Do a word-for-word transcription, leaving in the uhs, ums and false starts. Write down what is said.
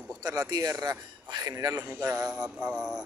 Compostar la tierra, a generar los, a, a,